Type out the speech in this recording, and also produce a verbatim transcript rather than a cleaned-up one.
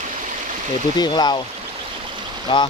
นี่พื้นที่ของเรา เนาะ